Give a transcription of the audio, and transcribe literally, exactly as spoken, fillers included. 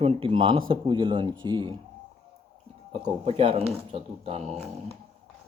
మానస పూజలోంచి ఒక ఉపచారం చదువుతాను.